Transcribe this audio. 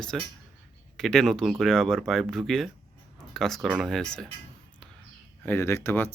কেটে নতুন করে আবার পাইপ ঢুকিয়ে কাজ করানো হয়েছে। এই যে দেখতে পাচ্ছেন।